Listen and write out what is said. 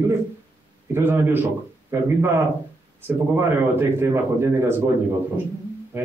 In to je zame bil šok. Ker midva se pogovarjava o teh temah od njenega zgodnjega otroštva.